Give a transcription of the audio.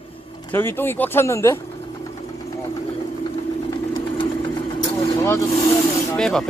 저기 똥이 꽉 찼는데? 아, 그래요? 그러면 정화조도 빼야 되는 거 아니야? 빼봐.